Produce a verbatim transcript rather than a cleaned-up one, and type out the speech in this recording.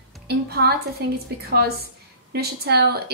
In part, I think it's because Neuchatel.